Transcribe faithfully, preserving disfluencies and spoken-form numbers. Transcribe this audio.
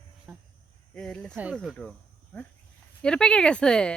এলে ছোট ছোট। হ্যাঁ, এর পেকে গেছে।